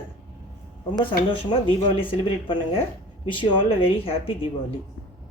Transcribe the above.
ரொம்ப சந்தோஷமாக தீபாவளி செலிப்ரேட் பண்ணுங்கள். Wish you all a very happy Deepavali.